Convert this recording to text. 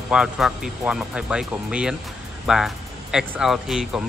Wildtrak 2023ក៏មានបាទ XLT ក៏។